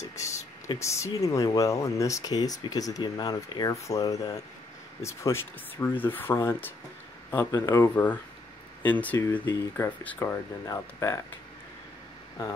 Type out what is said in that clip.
Exceedingly well in this case because of the amount of airflow that is pushed through the front, up and over into the graphics card and out the back.